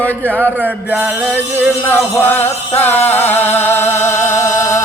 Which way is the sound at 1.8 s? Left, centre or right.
Left.